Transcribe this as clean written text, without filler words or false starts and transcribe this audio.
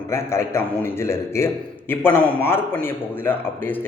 கரெக்டாக 3 இன்ச்சில் இருக்குது. இப்போ நம்ம மார்க் பண்ணிய பகுதியில் அப்படியே.